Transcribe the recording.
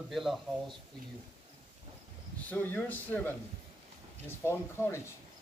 Build a house for you. So your servant has found courage.